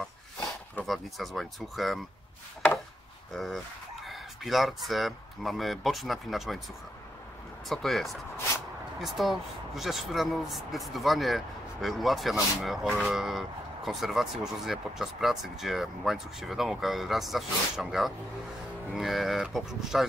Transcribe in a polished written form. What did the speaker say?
Prowadnica z łańcuchem. W pilarce mamy boczny napinacz łańcucha. Co to jest? Jest to rzecz, która no zdecydowanie ułatwia nam konserwację urządzenia podczas pracy, gdzie łańcuch się wiadomo raz zawsze rozciąga. Popuszczając